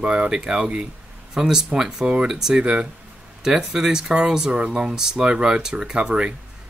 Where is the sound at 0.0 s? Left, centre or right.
Right.